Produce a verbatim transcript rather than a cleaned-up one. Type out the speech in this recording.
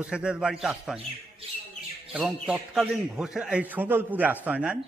ঘোষেদের বাড়িতে আশ্রয় নেন এবং তৎকালীন ঘোষের এই সোদলপুরে আশ্রয় নেন।